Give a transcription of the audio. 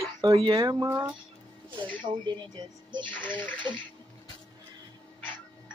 Oh yeah, Mom? Yeah, hold it and just hit me with it.